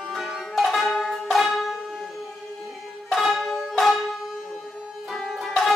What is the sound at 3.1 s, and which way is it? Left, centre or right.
Banjo, centre.